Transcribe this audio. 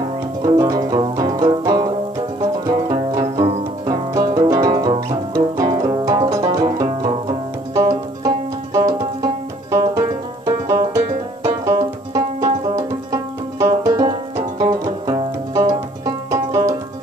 (no speech)